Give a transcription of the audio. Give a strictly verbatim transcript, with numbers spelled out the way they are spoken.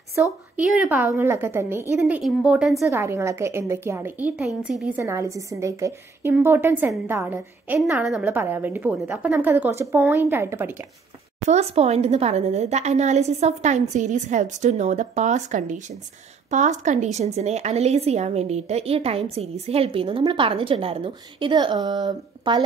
So ഈ ഒരു ഭാഗങ്ങളിലൊക്കെ തന്നെ ഇതിന്റെ ഇമ്പോർട്ടൻസ് കാര്യങ്ങളൊക്കെ എന്തൊക്കെയാണ്, ഈ ടൈം സീരീസ് അനാലിസിസിന്റെയൊക്കെ ഇമ്പോർട്ടൻസ് എന്താണ് എന്നാണ് നമ്മൾ പറയാൻ വേണ്ടി പോകുന്നത്. അപ്പോൾ നമുക്കത് കുറച്ച് പോയിന്റ് ആയിട്ട് പഠിക്കാം. ഫസ്റ്റ് പോയിന്റ് എന്ന് പറയുന്നത് the analysis of time series helps to know the past conditions. Past കണ്ടീഷൻസിനെ analyse ചെയ്യാൻ വേണ്ടിയിട്ട് ഈ time series help ചെയ്യുന്നു. നമ്മൾ പറഞ്ഞിട്ടുണ്ടായിരുന്നു ഇത് പല.